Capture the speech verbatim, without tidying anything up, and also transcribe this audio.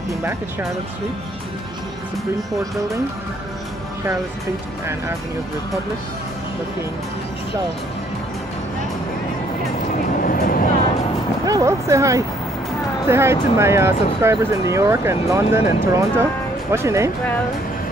Looking back at Charlotte Street, Supreme Court Building, Charlotte Street and Avenue of the Republic, looking south. Oh well, say hi. Say hi to my uh, subscribers in New York and London and Toronto. What's your name? Well.